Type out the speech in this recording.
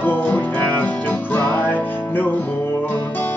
Won't have to cry no more.